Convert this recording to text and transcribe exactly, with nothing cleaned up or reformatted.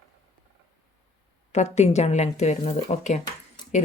പത്ത് ഇഞ്ചാണ് ലെങ്ത്ത് വരുന്നത്. ഓക്കെ.